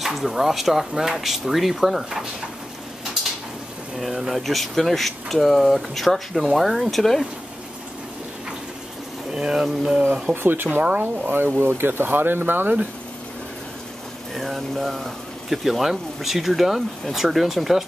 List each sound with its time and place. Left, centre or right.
0.0 s speech: centre
4.3 s speech: centre
9.3 s speech: centre
10.3 s speech: right
12.1 s speech: right
14.3 s speech: centre